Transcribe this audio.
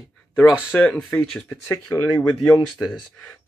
There are certain features, particularly with youngsters,